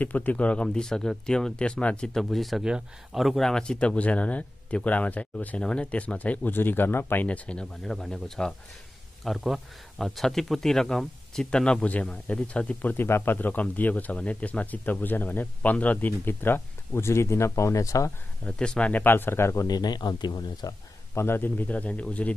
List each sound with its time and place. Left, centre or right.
0.0 s speech: left
2.1 s speech: centre
2.6 s speech: centre
3.2 s speech: centre
3.4 s speech: centre; by 5.6 s left
5.6 s speech: left
6.5 s speech: left
7.2 s speech: left
7.8 s speech: centre
12.8 s speech: left
18.4 s speech: left
18.9 s speech: left
21.1 s a man's voice: left
21.4 s speech: left